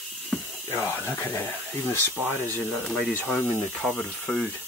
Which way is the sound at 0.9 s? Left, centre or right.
Left.